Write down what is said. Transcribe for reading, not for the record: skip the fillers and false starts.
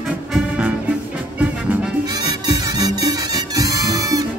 (no speech)